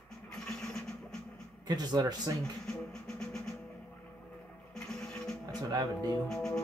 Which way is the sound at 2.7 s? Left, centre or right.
Centre.